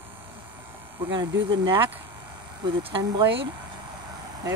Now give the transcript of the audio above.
We're going to do the neck with a 10 blade. Okay,